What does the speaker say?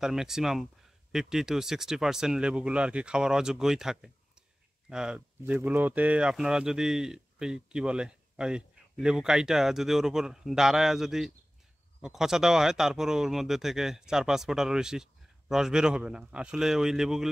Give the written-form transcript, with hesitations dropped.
তার maximum 50 to 60% লেবুগুলো আর কি খাওয়ার অযোগ্যই থাকে। যেগুলোতে আপনারা যদি ওই কি বলে ওই লেবু কাইটা যদি ওর উপর দাঁড়ায় যদি খোঁচা দেওয়া হয়, তারপরও ওর মধ্যে থেকে 4-5 ফোঁটার বেশি রস বেরো হবে না। আসলে ওই লেবুগুলো।